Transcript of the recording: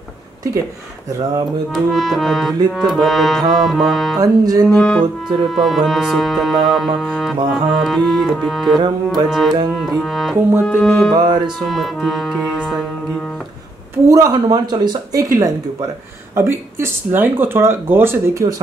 ठीक है। रामदूत अतुलित बलधामा, अंजनी पुत्र पवन सुत नामा, महावीर विक्रम बजरंगी, कुमति निवार सुमति के संगी। पूरा हनुमान चालीसा एक ही लाइन के ऊपर है। अभी इस लाइन को थोड़ा गौर से देखिए और।